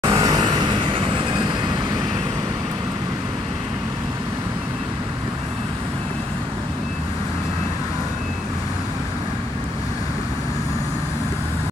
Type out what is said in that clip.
(no speech)